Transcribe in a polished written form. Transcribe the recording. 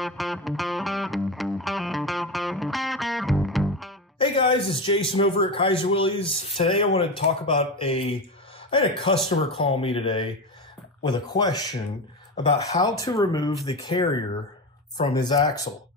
Hey guys, it's Jason over at Kaiser Willys. Today I want to talk about I had a customer call me today with a question about how to remove the carrier from his axle.